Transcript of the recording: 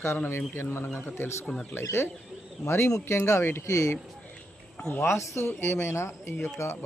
కారణం ఏమిటి అని మనం కనుక తెలుసుకున్నట్లయితే, మరీ ముఖ్యంగా వీటికి వాస్తు ఏమైనా ఈ యొక్క.